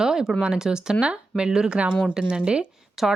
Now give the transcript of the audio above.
ఇప్పుడు మనం చూస్తున్న మెల్లూరు గ్రామం ఉంటుందండి.